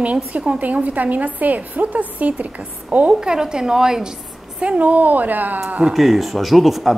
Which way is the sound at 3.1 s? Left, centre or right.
Centre.